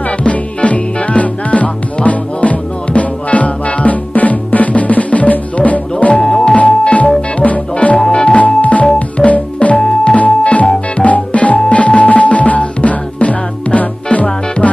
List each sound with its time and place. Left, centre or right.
0.2 s music: left
6.1 s music: centre
6.5 s music: left
8.5 s music: left
9.8 s music: centre
10.1 s music: left